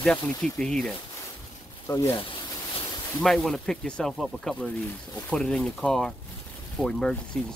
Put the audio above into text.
Definitely keep the heat in. So yeah, you might want to pick yourself up a couple of these or put it in your car for emergencies.